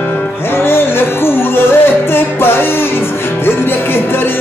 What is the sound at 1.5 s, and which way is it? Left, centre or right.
Music, left.